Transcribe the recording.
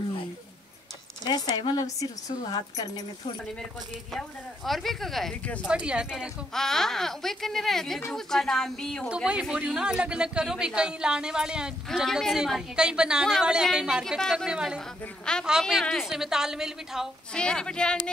ऐसा है, मतलब सिर्फ शुरुआत करने में थोड़ी मेरे को दे दिया उधर। और भी गए। बढ़िया है तो देखो। हाँ, वे करने रहे थे। ग्रुप का नाम भी हो गया। तो वही बोल रही हूँ ना, अलग अलग करो भी, कहीं लाने वाले हैं जंगल से, कहीं बनाने वाले हैं, कहीं मार्केट करने वाले हैं। आप एक दूसरे में तालमेल बिठाओ। शेर।